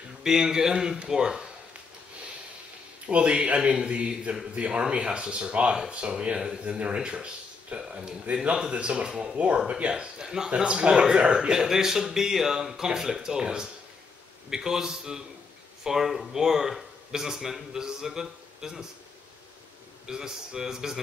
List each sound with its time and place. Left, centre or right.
0.2 s speech: centre
3.1 s speech: right
11.5 s speech: centre
20.1 s speech: centre